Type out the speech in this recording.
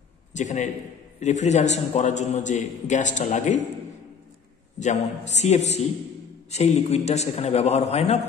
যেখানে রেফ্রিজারেশন করার জন্য যে গ্যাসটা লাগে, যেমন সিএফসি, সেই লিকুইডটা সেখানে ব্যবহার হয় না।